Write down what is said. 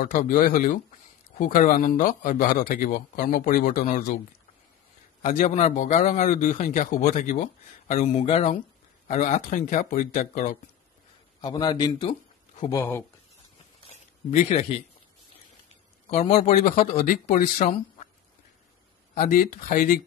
অৰ্থ ব্যয় হ'লেও সুখ আৰু আনন্দ অব্যাহত থাকিব। কৰ্ম পৰিৱৰ্তনৰ যোগ। আজি আপোনাৰ বগা ৰং আৰু 2 সংখ্যা শুভ থাকিব আৰু মুগা ৰং আৰু 8 সংখ্যা পৰিত্যাগ কৰক। আপোনাৰ দিনটো শুভ হওক। বৃষ ৰাশি। কৰ্মৰ পৰিৱেশত অধিক পৰিশ্ৰম আদিত শাৰীৰিক।